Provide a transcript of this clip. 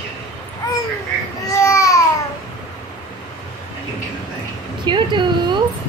Cute.